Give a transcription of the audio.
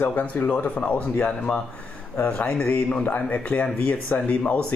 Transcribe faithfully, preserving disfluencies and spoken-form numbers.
Ja auch ganz viele Leute von außen, die einem immer äh, reinreden und einem erklären, wie jetzt sein Leben aussieht.